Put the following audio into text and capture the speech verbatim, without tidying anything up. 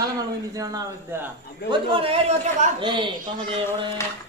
மேல விழுந்துச்சுன்னா என்ன ஆகுது? ஏய் கோமதி ஓடு.